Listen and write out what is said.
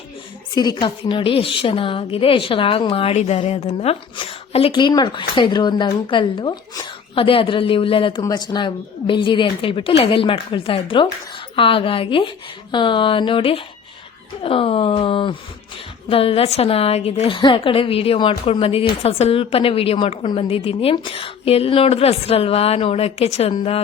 ಸಿರಿ coffee ನೋಡಿ ಎಷ್ಟು ಚೆನ್ನಾಗಿದೆ, ಎಷ್ಟು ಚೆನ್ನಾಗಿ ಮಾಡಿದ್ದಾರೆ ಅದನ್ನು. ಅಲ್ಲಿ ಕ್ಲೀನ್ ಮಾಡ್ಕೊಳ್ತಾ ಇದ್ರು ಒಂದು ಅಂಕಲ್ಲು. ಅದೇ ಅದರಲ್ಲಿ ಹುಲ್ಲೆಲ್ಲ ತುಂಬ ಚೆನ್ನಾಗಿ ಬೆಳೆದಿದೆ ಅಂತ ಹೇಳ್ಬಿಟ್ಟು ಲೆವೆಲ್ ಮಾಡ್ಕೊಳ್ತಾ ಇದ್ರು. ಹಾಗಾಗಿ ನೋಡಿ, ಅದೆಲ್ಲ ಚೆನ್ನಾಗಿದೆ. ಎಲ್ಲ ಕಡೆ ವೀಡಿಯೋ ಮಾಡ್ಕೊಂಡು ಬಂದಿದ್ದೀನಿ, ಸ್ವಲ್ಪ ಸ್ವಲ್ಪನೇ ವೀಡಿಯೋ ಮಾಡ್ಕೊಂಡು ಬಂದಿದ್ದೀನಿ. ಎಲ್ಲಿ ನೋಡಿದ್ರು ಹಸ್ರಲ್ವಾ, ನೋಡೋಕ್ಕೆ ಚಂದ.